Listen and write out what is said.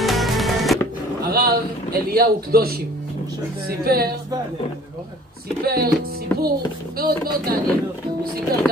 הרב אליהו קדושים סיפר סיפור מאוד מאוד מעניין. הוא סיפר.